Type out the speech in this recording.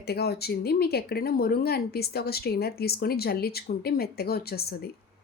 మెత్తగా వచ్చింది. మీకు ఎక్కడైనా మొరుంగా అనిపిస్తే ఒక స్ట్రెయినర్ తీసుకొని జల్లించుకుంటే మెత్తగా వచ్చేస్తుంది.